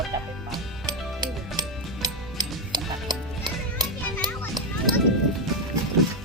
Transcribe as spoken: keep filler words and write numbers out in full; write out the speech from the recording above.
จับไปไป น้ำหนัก